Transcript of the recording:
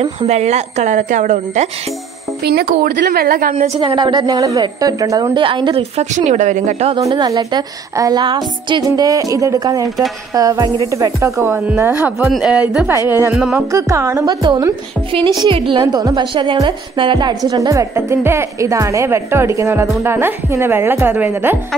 വെള്ള കളറൊക്കെ അവിടെ ഉണ്ട്. പിന്നെ കൂടുതലും വെള്ളം കാണുന്നത് വെച്ചാൽ ഞങ്ങളുടെ അവിടെ ഞങ്ങൾ വെട്ടം ഇട്ടിട്ടുണ്ട്, അതുകൊണ്ട് അതിന്റെ റിഫ്ലക്ഷൻ ഇവിടെ വരും കേട്ടോ. അതുകൊണ്ട് നല്ലതായിട്ട് ലാസ്റ്റ് ഇതിന്റെ ഇതെടുക്കാൻ നേരത്തെ ഭയങ്കരമായിട്ട് വെട്ടമൊക്കെ വന്ന് അപ്പം ഇത് നമുക്ക് കാണുമ്പോൾ തോന്നും ഫിനിഷ് ചെയ്തിട്ടില്ലെന്ന് തോന്നും, പക്ഷേ അത് ഞങ്ങൾ നല്ലതായിട്ട് അടിച്ചിട്ടുണ്ട്. വെട്ടത്തിന്റെ ഇതാണ്, വെട്ടം അടിക്കുന്നുണ്ട്, അതുകൊണ്ടാണ് ഇങ്ങനെ വെള്ള കളർ വരുന്നത്.